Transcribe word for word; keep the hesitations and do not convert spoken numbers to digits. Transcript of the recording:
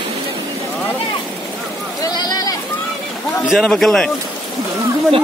Di sana bekal nih.